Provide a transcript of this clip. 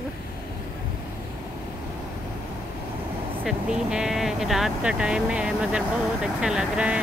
सर्दी है, रात का टाइम है, मगर बहुत अच्छा लग रहा है।